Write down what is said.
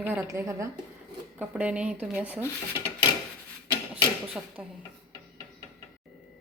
घरातल्या एखादा कपड्यानेही तुम्ही असं शेकू शकता हे.